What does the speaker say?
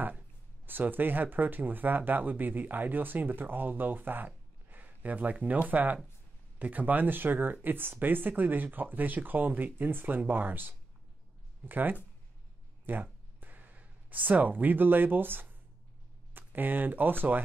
So if they had protein with fat, that would be the ideal scene, but they're all low fat. They have like no fat. They combine the sugar. It's basically, they should call them the insulin bars. Okay? Yeah. So read the labels. And also I